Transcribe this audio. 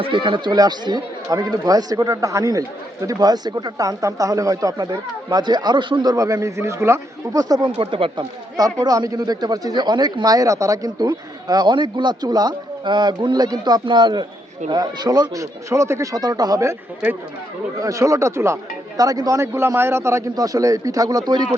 আজকে এখানে চলে আসছি। আমি কিন্তু ভয়েস রেকর্ডারটা আনি নাই। যদি ভয়েস রেকর্ডারটা আনতাম তাহলে হয়তো আপনাদের মাঝে আরও সুন্দরভাবে আমি এই জিনিসগুলো উপস্থাপন করতে পারতাম। তারপরেও আমি কিন্তু দেখতে পাচ্ছি যে অনেক মায়েরা তারা কিন্তু অনেকগুলা চুলা গুনলে কিন্তু আপনার 16 থেকে 17টা হবে, এই 16টা চুলা। তারা কিন্তু অনেকগুলা মায়েরা তারা কিন্তু আসলে এই পিঠাগুলো তৈরি।